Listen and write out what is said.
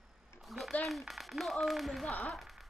But then, not only that,